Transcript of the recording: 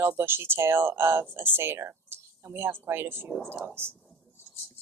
Bushy tail of a satyr, and we have quite a few of those.